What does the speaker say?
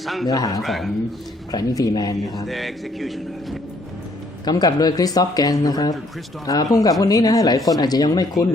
เนื้อหาของ Crying Freeman นะครับ Their executioner. กำกับโดยคริสตอฟแกนนะครับผู้กำกับคนนี้นะฮะหลายคนอาจจะยังไม่คุ้น